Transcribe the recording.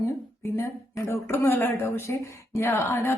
പിന്നെ ഞാൻ ഡോക്ടറൊന്നും അല്ല കേട്ടോ, പക്ഷെ ഞാൻ അതിനകത്ത്.